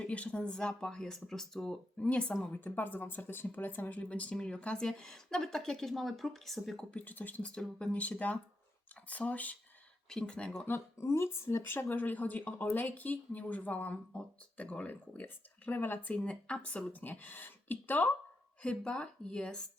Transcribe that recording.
Jeszcze ten zapach jest po prostu niesamowity. Bardzo Wam serdecznie polecam, jeżeli będziecie mieli okazję. Nawet takie jakieś małe próbki sobie kupić, czy coś w tym stylu, bo pewnie się da. Coś pięknego. No nic lepszego, jeżeli chodzi o olejki, nie używałam od tego olejku. Jest rewelacyjny, absolutnie. I to chyba jest